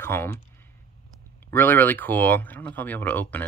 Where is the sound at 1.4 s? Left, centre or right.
Centre.